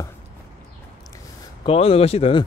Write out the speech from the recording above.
그 어느 것이든.